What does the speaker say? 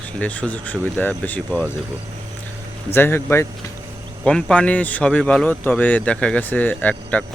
আসলে সুযোগ সুবিধা বেশি পাওয়া যাবে। যাই হোক ভাই, কোম্পানি সবই ভালো, তবে দেখা গেছে একটা।